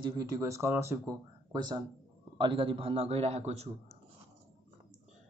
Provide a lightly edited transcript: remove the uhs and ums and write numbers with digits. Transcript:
जिफिटीको स्कलरसिपको question अलिकति भन्न गइरहेको छु।